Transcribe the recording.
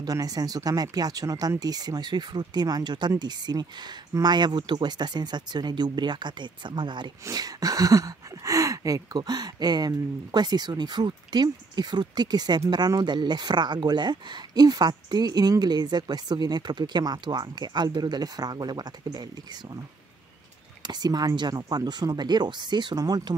Nel senso che a me piacciono tantissimo i suoi frutti, mangio tantissimi, mai avuto questa sensazione di ubriacatezza, magari. Ecco, questi sono i frutti che sembrano delle fragole, infatti in inglese questo viene proprio chiamato anche albero delle fragole. Guardate che belli che sono. Si mangiano quando sono belli rossi, sono molto